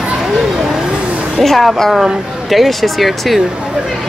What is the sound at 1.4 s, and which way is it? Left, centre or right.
A woman's voice, centre.